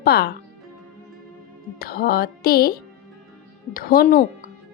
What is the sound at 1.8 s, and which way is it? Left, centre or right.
Speech, left.